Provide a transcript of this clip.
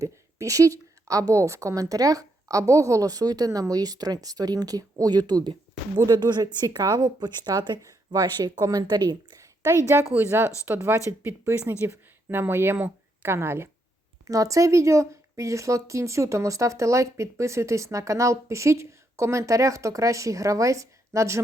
Пишіть або в коментарях, або голосуйте на мої сторінки у Ютубі. Буде дуже цікаво почитати ваші коментарі. Та й дякую за 120 підписників на моєму каналі. Ну а це відео підійшло к кінцю, тому ставте лайк, підписуйтесь на канал, пишіть в коментарях, хто кращий гравець на.